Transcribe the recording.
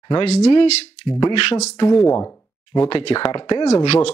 Но здесь большинство вот этих ортезов